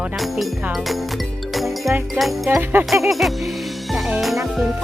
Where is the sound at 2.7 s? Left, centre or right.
Right.